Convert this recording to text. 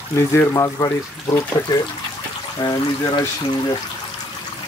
নিজের মাছ বাড়ির ব্রুট থেকে নিজেরাই শিঙের।